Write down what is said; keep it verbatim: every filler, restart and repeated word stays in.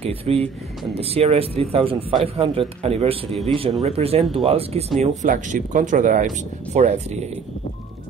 K three and the C R S three thousand five hundred Anniversary Edition represent Dualsky's new flagship contradrives for F three A.